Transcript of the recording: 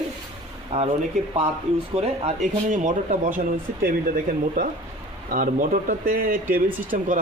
আর অনেকে পাত ইউজ করে। আর এখানে যে মোটরটা বসানো হয়েছে, টেবিলটা দেখেন মোটা, আর মোটরটাতে টেবিল সিস্টেম করা।